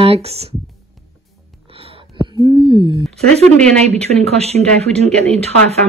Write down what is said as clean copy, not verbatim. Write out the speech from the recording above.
Bags. So this wouldn't be an AB Twinning costume day if we didn't get the entire family.